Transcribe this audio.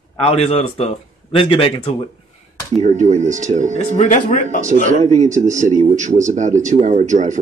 All this other stuff. Let's get back into it. Her doing this too. That's real. That's real. So driving into the city, which was about a 2-hour drive from